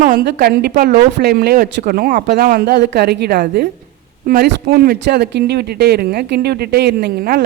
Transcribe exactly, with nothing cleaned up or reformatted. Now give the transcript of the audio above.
வந்து கண்டிப்பாக லோ ஃப்ளேம்லேயே வச்சுக்கணும். அப்போ தான் வந்து அது கருகிடாது. இந்த மாதிரி ஸ்பூன் வச்சு அதை கிண்டி விட்டுட்டே இருங்க. கிண்டி விட்டுட்டே இருந்தீங்கன்னா.